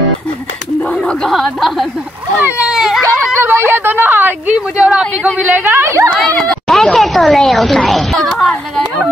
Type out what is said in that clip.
दोनों का आधा आधा। इसका मतलब भैया दोनों हार गई, मुझे और आप ही को मिलेगा। ऐसे तो नहीं होता है।